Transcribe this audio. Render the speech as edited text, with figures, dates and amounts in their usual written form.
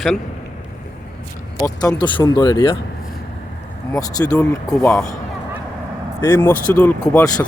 দেখেন অত্যন্ত সুন্দর এরিয়া, মসজিদুল কুবা। এই মসজিদুল কুবার সাথে।